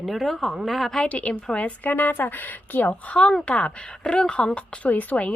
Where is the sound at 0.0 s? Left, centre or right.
Centre.